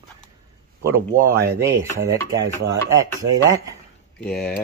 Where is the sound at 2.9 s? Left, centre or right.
Centre.